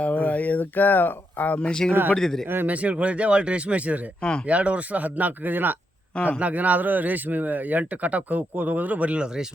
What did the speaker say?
ಇದಕ್ಕೆ ಆ ಮೆಣಸಿನ ಗಿಡಕ್ಕೆ ಹೊಡಿತಿದ್ರಿ? ಮೆಣಸಿನ ಹೊಡಿದ್ದೆ, ಒಳ್ಳೆ ರೇಷ್ಮೆ ಹಚ್ಚಿದ್ರಿ. 2 ವರ್ಷ 14 ದಿನ. 14 ದಿನ ಆದ್ರೂ ರೇಷ್ಮೆ 8 ಕಟ ಕೋದ್ ಹೋಗಿದ್ರು ಬರಲಿಲ್ಲ ಅದು ರೇಷ್ಮೆ.